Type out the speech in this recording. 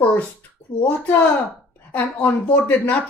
First quarter. And Onvo did not